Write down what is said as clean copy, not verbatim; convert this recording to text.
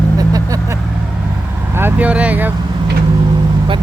เที่ยวแรกครับ